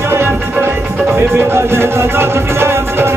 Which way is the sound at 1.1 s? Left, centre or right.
Right.